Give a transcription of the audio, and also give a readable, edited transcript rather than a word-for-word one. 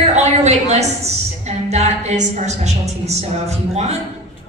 All your wait lists, and that is our specialty. So if you want,